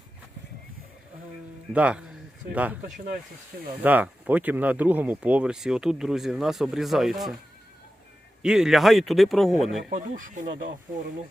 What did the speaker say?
Це тут починається стіна. Да? Да. Потім на другому поверсі, отут, друзі, в нас обрізається. І лягають туди прогони. Подушку треба опорну.